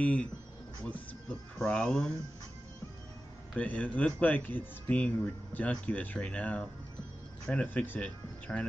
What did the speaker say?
What's the problem? But it looked like it's being ridiculous right now. Trying to fix it. Trying